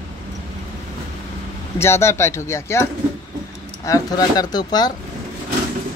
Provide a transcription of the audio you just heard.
ज़्यादा टाइट हो गया क्या? और थोड़ा करते ऊपर।